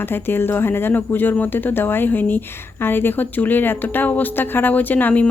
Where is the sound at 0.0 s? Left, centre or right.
Left.